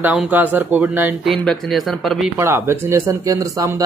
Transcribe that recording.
Lockdown का असर कोविड-19 vaccination पर भी पड़ा। वैक्सीनेशन केंद्र सामुदायिक।